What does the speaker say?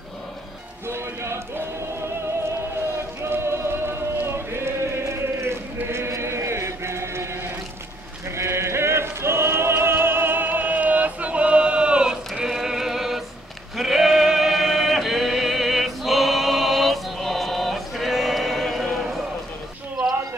Воля Божа із небес. Христос воскрес! Христос воскрес!